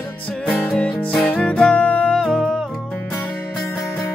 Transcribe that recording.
Too late to go.